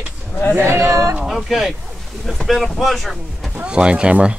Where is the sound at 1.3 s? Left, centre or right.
Centre.